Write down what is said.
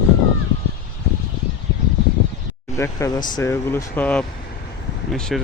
দেখা যাচ্ছে এগুলো সব।